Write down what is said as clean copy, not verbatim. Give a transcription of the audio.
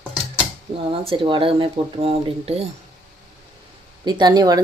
அதெல்லாம் சரி வடகமே போட்டுருவோம் அப்படின்ட்டு இப்படி தண்ணி.